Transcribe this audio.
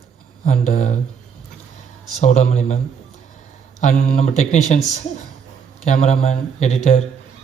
And Sowdamani ma'am and நம்ம technicians, cameraman, editor.